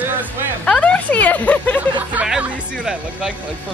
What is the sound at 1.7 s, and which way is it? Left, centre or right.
Speech, right.